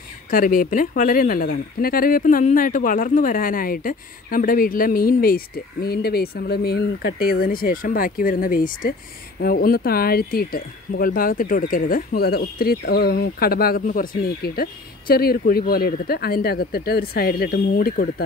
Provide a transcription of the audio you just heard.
കറിവേപ്പിന് വളരെ നല്ലതാണ്. പിന്നെ കറിവേപ്പ് നന്നായിട്ട് വളർന്നു വരാനായിട്ട് നമ്മുടെ വീട്ടിലെ മീനിന്റെ വേസ്റ്റ്, നമ്മൾ മീൻ കട്ട് ചെയ്തതിന് ശേഷം ബാക്കി വരുന്ന വേസ്റ്റ് ഒന്ന് താഴ്ത്തിയിട്ട് മുകൾ ഭാഗത്തിട്ട് കൊടുക്കരുത്. അത് ഒത്തിരി കടഭാഗത്ത് നിന്ന് കുറച്ച് നീക്കിയിട്ട് ചെറിയൊരു കുഴി പോലെ എടുത്തിട്ട് അതിന്റെ അകത്തിട്ട് ഒരു സൈഡിലിട്ട് മൂടി കൊടുത്താൽ.